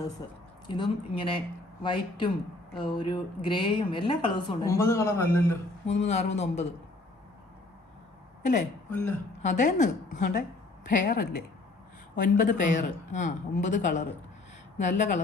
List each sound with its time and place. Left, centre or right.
0.7 s a woman's voice: centre
5.8 s speech: centre
9.4 s speech: left